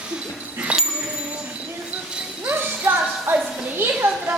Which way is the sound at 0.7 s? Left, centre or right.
Right.